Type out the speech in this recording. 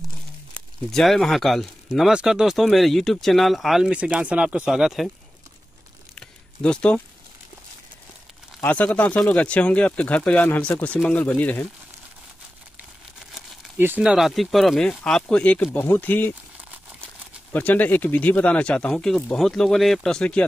जय महाकाल। नमस्कार दोस्तों, मेरे YouTube channel all mix ज्ञान से आपका स्वागत है। दोस्तों आशा करता हूँ सब लोग अच्छे होंगे, आपके घर परिवार में हमेशा खुशी मंगल बनी रहे। इस नवरात्रि पर्व में आपको एक बहुत ही प्रचंड एक विधि बताना चाहता हूँ, क्योंकि बहुत लोगों ने प्रश्न किया।